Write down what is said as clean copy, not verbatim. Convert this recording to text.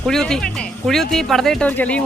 കുഴികുത്തി കുഴികുത്തി പടതയിട്ട ഒരു ചെളിയും.